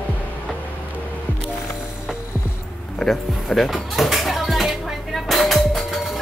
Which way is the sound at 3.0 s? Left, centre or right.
Centre.